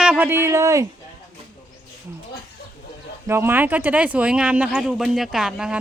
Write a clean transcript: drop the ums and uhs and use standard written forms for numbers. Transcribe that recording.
พอดีเลย ดอกไม้ก็จะได้สวยงามนะคะ ดูบรรยากาศนะคะ